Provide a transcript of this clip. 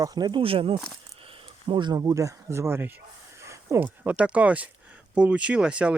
Не дуже, ну, можна буде зварити. О, отака ось получилася.